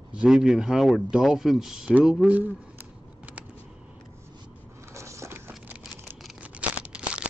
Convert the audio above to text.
Xavier Howard, Dolphins silver.